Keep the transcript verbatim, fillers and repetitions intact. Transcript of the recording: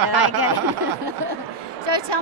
I get it. So tell